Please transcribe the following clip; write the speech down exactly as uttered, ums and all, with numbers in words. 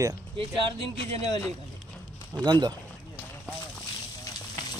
ये चार दिन की देने वाली है। गंदा।